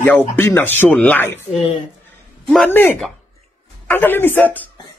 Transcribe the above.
Ya Obinna Show Live. Manega. Angalieni set.